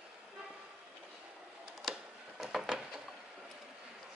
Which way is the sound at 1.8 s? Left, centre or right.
Centre.